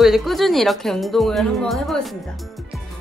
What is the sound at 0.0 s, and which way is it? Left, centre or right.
A woman's voice, centre.